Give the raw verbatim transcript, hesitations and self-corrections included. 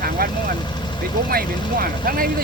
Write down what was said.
ทางวัดม่วนเป็นกงไม้เป็นมั่วน่ะทางในมีแต่